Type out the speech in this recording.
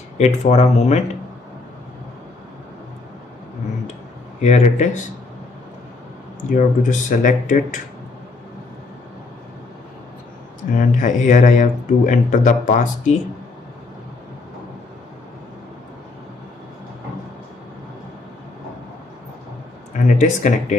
it for a moment, and here it is. You have to just select it, and here I have to enter the passkey. And it is connected.